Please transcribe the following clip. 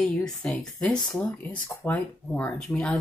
You think this look is quite orange? I mean, I